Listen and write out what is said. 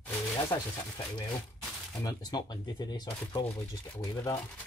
That's actually sitting pretty well. I mean, it's not windy today, so I could probably just get away with that.